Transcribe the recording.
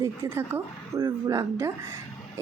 দেখতে থাকো পুরো ব্লগটা।